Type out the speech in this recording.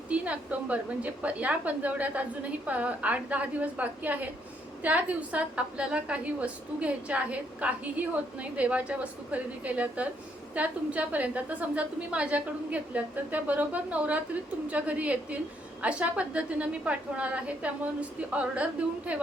3 October म्हणजे या पंधरवड्यात अजूनही 8-10 दिवस बाकी आहेत. त्या दिवसात आपल्याला काही वस्तू घ्यायच्या आहेत. काहीही होत नाही देवाच्या वस्तू खरेदी केल्या तर त्या तुमच्यापर्यंत. आता समजा तुम्ही माझ्याकडून घेतल्यात तर त्या बरोबर नवरात्रीत तुमच्या घरी येतील अशा पद्धतीनं मी पाठवणार आहे. त्यामुळे नुसती ऑर्डर देऊन ठेवा.